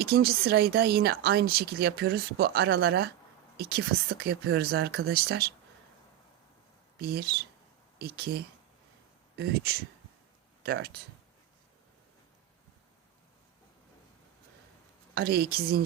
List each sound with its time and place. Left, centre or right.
0.0 s speech: right
7.0 s speech: right
15.1 s speech: right